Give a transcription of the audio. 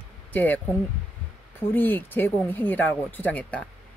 불이익 제공 행위라고 주장했다.